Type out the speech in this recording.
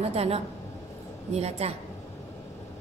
เนาะจ้ะเนาะ นี่ละจ้ะ